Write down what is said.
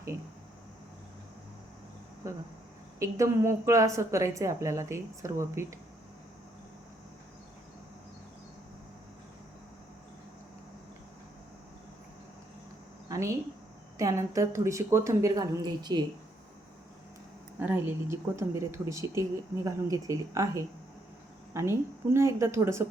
हे बघा, एकदम मोकळं असं करायचं आहे आपल्याला ते सर्व पीठ. आणि त्यानंतर थोडीशी कोथिंबीर घालून घ्यायची आहे. राहिलेली जी कोथिंबीर आहे थोडीशी ती मी घालून घेतलेली आहे. आणि पुन्हा एकदा थोडंसं.